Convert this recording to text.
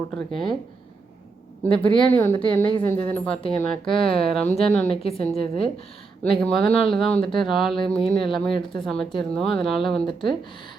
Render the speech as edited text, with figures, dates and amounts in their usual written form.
போட்டிருக்கேன். இந்த பிரியாணி வந்துட்டு என்றைக்கு செஞ்சதுன்னு பார்த்தீங்கன்னாக்கா ரம்ஜான் அன்னைக்கு செஞ்சது. அன்றைக்கி மொதல் நாள் தான் வந்துட்டு இறால் மீன் எல்லாமே எடுத்து சமைச்சிருந்தோம். அதனால் வந்துட்டு.